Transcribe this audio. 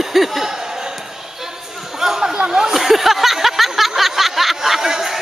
Huwag kang maglangoy.